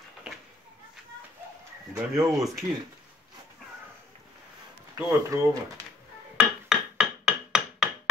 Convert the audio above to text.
I da mi ovo skine. To je problem.